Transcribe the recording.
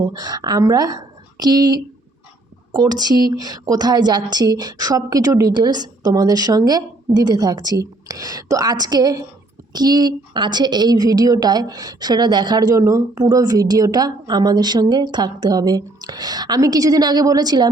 আমরা কি করছি, কোথায় যাচ্ছি, সব কিছু ডিটেলস তোমাদের সঙ্গে দিতে থাকছি। তো আজকে কি আছে এই ভিডিওটায় সেটা দেখার জন্য পুরো ভিডিওটা আমাদের সঙ্গে থাকতে হবে। আমি কিছুদিন আগে বলেছিলাম।